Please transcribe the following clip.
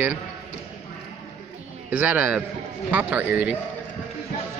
Is that a Pop-Tart you're eating?